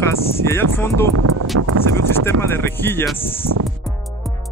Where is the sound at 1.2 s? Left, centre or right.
Right.